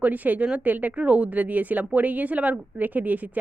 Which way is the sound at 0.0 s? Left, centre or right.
Right.